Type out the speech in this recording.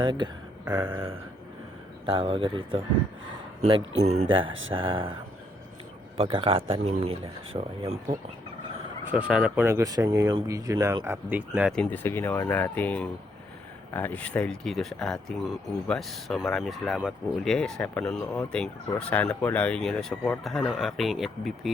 Tawag rito, nag-inda sa pagkakatanim nila. So ayan po. So sana po nagustuhan nyo yung video ng update natin dito sa ginawa nating style dito sa ating ubas. So maraming salamat po uli sa panonood. Thank you po. Sana po lagi nyo lang suportahan ang aking FB page.